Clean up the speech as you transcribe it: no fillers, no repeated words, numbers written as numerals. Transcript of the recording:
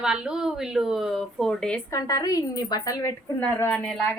వాళ్ళు వీళ్ళు 4 డేస్ కంటారు, ఇన్ని బట్టలు పెట్టుకున్నారు అనేలాగా.